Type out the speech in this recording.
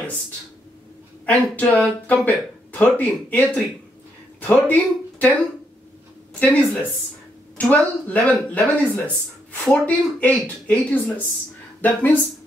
Highest. And compare 13, A3, 13, 10, 10 is less, 12, 11, 11 is less, 14, 8, 8 is less. That means